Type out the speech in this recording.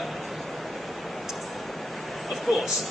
Of course.